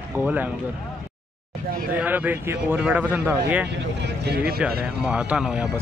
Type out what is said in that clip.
गोल है मगर। तो यार अब एक ये और बड़ा पसंद आ गया है, ये भी प्यारा है, माता ना हो बस।